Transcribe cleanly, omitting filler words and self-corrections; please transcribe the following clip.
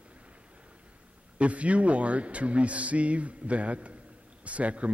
If you are to receive that sacrament,